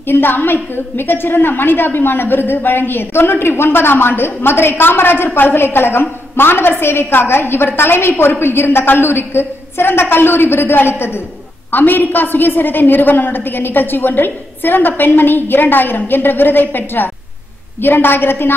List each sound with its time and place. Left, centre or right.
0.0 s a woman's voice: left